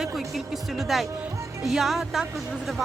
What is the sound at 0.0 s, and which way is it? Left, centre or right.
Music, centre.